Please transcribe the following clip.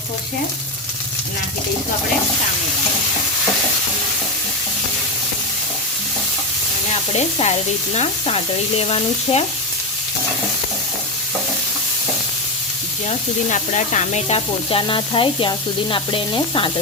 છે. નાખી દઈશું આપણે ટામેટાં અને આપણે સારી રીતના સાંતળી લેવાનું છે. જ્યાં સુધી આપણા ટામેટાં પોચા ના થાય ત્યાં સુધી આપણે એને સાંતળી.